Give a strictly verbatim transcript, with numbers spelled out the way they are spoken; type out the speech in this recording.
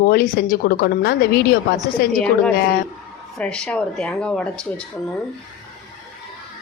போலி செஞ்சு கொடுக்கணும்னா இந்த வீடியோ பார்த்து செஞ்சு கொடுங்க. ஃப்ரெஷ்ஷாக ஒரு தேங்காய் உடச்சி வச்சுக்கணும்.